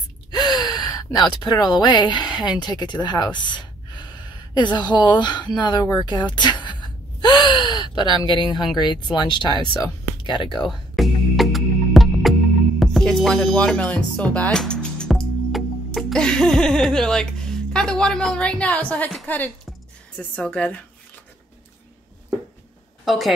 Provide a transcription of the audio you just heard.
Now to put it all away and take it to the house is a whole another workout. But I'm getting hungry. It's lunchtime, so gotta go. Kids wanted watermelon so bad. They're like, cut the watermelon right now, so I had to cut it. This is so good. Okay.